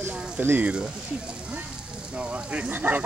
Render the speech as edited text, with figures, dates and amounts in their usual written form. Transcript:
Peligro. No,